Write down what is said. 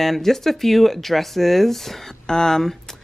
And just a few dresses.